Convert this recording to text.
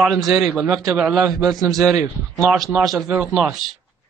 المزيريب، المكتب الإعلامي في بلدة المزيريب، 12/12/2012.